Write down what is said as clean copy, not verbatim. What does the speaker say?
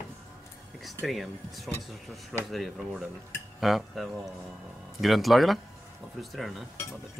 Ekstremt sjansesløseri fra vår del. Det var Grønt lag, eller? Var frustrerende. Veldig.